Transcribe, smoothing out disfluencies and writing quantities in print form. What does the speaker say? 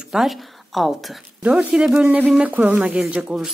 6. 4 ile bölünebilme kuralına gelecek olursak.